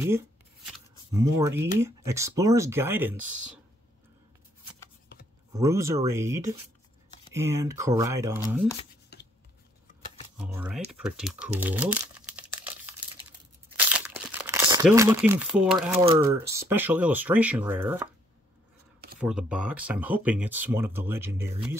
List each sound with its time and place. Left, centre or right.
1.1 s speech: centre
5.6 s speech: centre
9.1 s a sound: left
10.3 s speech: centre
11.6 s crumpling: centre
16.1 s speech: centre
19.1 s speech: centre